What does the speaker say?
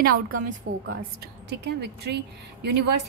Outcome is forecast, ठीक है। Victory, universe.